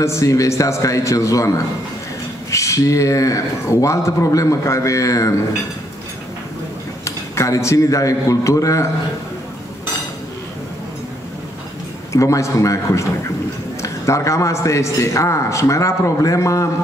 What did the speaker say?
Să investească aici în zonă. Și o altă problemă care ține de agricultură, vă mai spun mai acum dacă. Dar cam asta este. Și mai era problema.